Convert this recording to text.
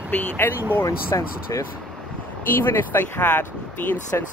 Be any more insensitive, even if they had the insensitivity.